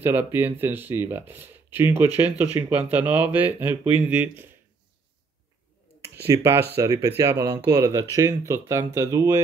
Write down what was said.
Terapia intensiva. 559, quindi si passa, ripetiamolo ancora, da 182.